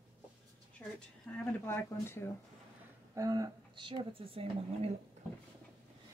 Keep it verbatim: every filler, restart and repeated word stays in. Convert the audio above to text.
Shirt. I have a black one too. But I'm not sure if it's the same one. Let me look.